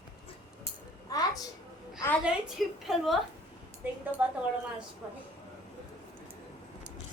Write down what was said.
আজ আমি ছিপ ফেলবো, দেখি তো কত বড় মাছ পড়ে।